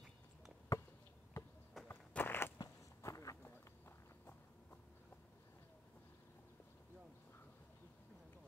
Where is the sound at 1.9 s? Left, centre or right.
Left.